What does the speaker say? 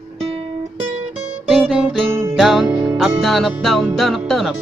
Ting, ting, ting, down, up, down, up, down, down, up, down, up.